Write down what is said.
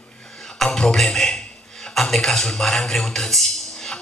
Am probleme, am necazuri mari, am greutăți.